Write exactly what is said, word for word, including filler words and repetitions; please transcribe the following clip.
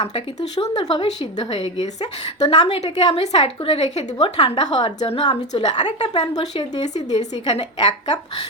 আমটা কিন্তু সুন্দরভাবে সিদ্ধ হয়ে গিয়েছে। তো নামে এটাকে আমি সাইড করে রেখে দিব ঠান্ডা হওয়ার জন্য। আমি চুলে আরেকটা প্যান বসিয়ে দিয়েছি, দিয়েছি এখানে এক কাপ।